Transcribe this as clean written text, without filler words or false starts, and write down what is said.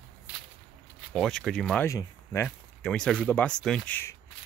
Ótica de imagem, né? Então isso ajuda bastante.